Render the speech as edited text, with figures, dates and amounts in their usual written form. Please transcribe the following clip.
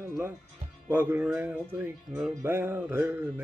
Walking around thinking about her.